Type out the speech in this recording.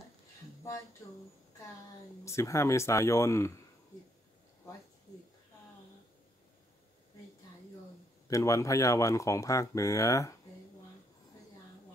วันสงกรานต์ 15 เมษายน วัน15 เมษายน เป็นวันพญาวันของภาคเหนือ เป็นวันพญา